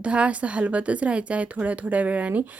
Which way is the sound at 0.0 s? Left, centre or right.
Centre.